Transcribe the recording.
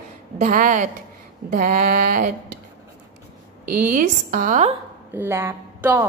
That is a laptop.